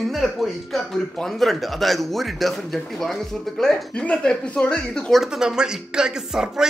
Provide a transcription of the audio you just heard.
ഇന്നലെ പോയി ഇക്കാക്ക് ഒരു 12, അതായത് ഒരു ഡസൻ ജട്ടി വാങ്ങി സുഹൃത്തുക്കളെ. ഇന്നത്തെ എപ്പിസോഡ് ഇത് കൊടുത്ത് നമ്മൾ ഇക്കാക്ക് സർപ്രൈസ്.